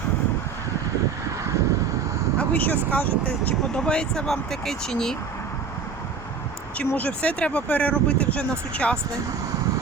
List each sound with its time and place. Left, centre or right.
2.4 s speech: left
3.8 s speech: centre
6.7 s speech: centre